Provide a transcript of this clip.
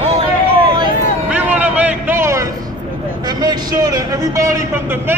We want to make noise and make sure that everybody from the